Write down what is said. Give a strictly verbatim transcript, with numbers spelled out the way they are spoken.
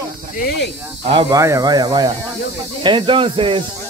Sí. Ah, vaya, vaya, vaya. Entonces.